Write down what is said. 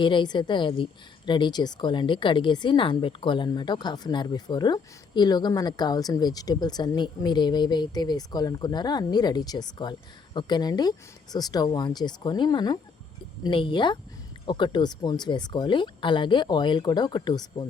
ఏ rice అయితే అది ready చేసుకోవాలండి. కడిగేసి నానబెట్టుకోవాలన్నమాట ఒక half an hour before. ఈలోగా మనకు కావాల్సిన వెజిటేబుల్స్ అన్నీ మీరు ఏవేవి అయితే వేసుకోవాలనుకున్నారో అన్నీ రెడీ చేసుకోవాలి. ఓకేనండి. So stove on చేసుకొని మనం నెయ్యి ఒక 2 స్పూన్స్ వేసుకోవాలి. అలాగే ఆయిల్ కూడా ఒక 2 స్పూన్స్.